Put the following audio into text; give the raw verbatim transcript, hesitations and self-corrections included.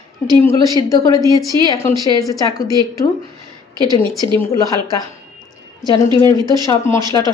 ডিমগুলো সিদ্ধ করে দিয়েছি, এখন সে যে চাকু দিয়ে একটু কেটে নিচ্ছে ডিমগুলো হালকা, যেন ডিমের ভিতর সব মশলাটা।